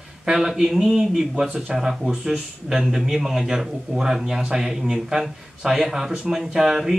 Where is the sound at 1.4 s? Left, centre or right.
Right.